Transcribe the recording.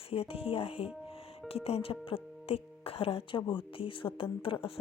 खासियत ही आहे की त्यांच्या प्रत्येक घराच्या भोवती स्वतंत्र असं.